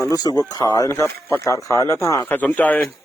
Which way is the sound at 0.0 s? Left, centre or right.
Left.